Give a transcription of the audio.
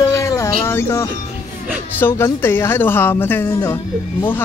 啦，呢個掃緊地啊，喺度喊啊，聽唔聽到？唔好喊。